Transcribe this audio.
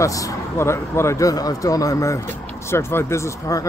That's what I've done. I'm a certified business partner.